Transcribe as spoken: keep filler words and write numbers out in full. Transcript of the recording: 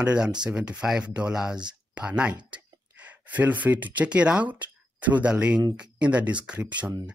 hundred seventy-five dollars per night. Feel free to check it out through the link in the description.